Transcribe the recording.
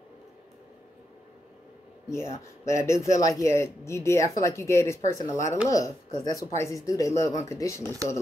Yeah, but I do feel like, yeah, you did. I feel like you gave this person a lot of love, because that's what Pisces do. They love unconditionally. So the